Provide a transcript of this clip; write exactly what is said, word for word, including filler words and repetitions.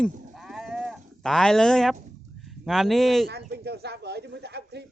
ตายเลยครับ งานนี้ อันเป็นโทรศัพท์เหรอจะไม่จะอัพคลิป.